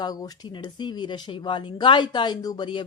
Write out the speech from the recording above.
ಗೋಷ್ಠಿ ನಡೆಸಿ ವೀರಶೈವ ಲಿಂಗಾಯತ ಎಂದು ಬರೆಯ.